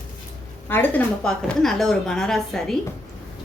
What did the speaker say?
அடுத்து நம்ம பார்க்குறது நல்ல ஒரு பனாரஸ் சாரி.